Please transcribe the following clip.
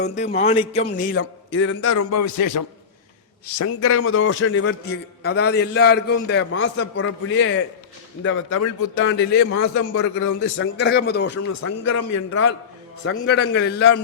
வந்து மாணிக்கம் நீலம் இது இருந்தால் ரொம்ப விசேஷம். சங்கிரம தோஷ நிவர்த்தி, அதாவது எல்லாருக்கும் இந்த மாச பிறப்பிலேயே இந்த தமிழ் புத்தாண்டிலே மாசம் பிறக்கிறது வந்து சங்கிரகம தோஷம். சங்கரம் என்றால் சங்கடங்கள் எல்லாம்.